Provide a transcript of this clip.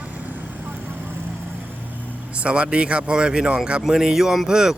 สวัสดีครับพ่อแม่พี่น้องครับมื้อนี้อยู่อำเภอ